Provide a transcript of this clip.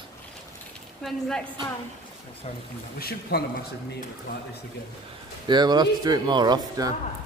When's the next time? Next time we come back. We should plan a massive meet up like this again. Yeah, we'll have to do it more often.